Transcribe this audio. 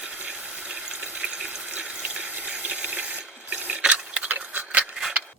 (no speech)